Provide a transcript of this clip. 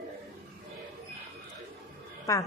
ปาก